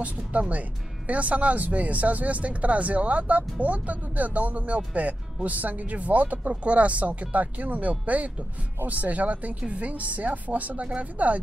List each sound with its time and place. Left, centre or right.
0.0 s speech: right